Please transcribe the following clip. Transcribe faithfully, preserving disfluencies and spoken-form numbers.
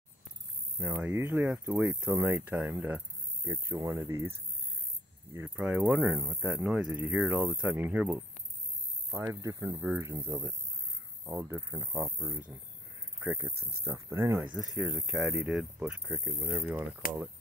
Now I usually have to wait till nighttime to get you one of these. You're probably wondering what that noise is. You hear it all the time. You can hear about five different versions of it. All different hoppers and crickets and stuff. But anyways, this here's a katydid, bush cricket, whatever you want to call it.